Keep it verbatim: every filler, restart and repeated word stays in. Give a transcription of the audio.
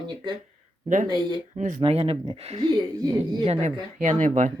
Да? У неї. Не знаю, я не, Є, є, є я не, таке. Ага. я не бачу.